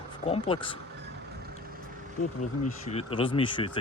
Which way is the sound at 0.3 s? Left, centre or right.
Centre.